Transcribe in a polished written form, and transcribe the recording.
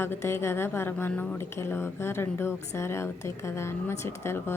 ఆగుతాయి కదా, పరమాన్నం ఉడికేలోగా రెండు ఒకసారి అవుతాయి కదా అని మా చిట్టి తల్లి.